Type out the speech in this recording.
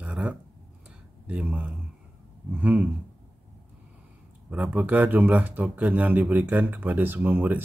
Darab 5. Berapakah jumlah token yang diberikan kepada semua murid?